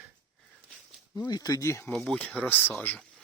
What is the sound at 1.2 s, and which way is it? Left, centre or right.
Speech, left.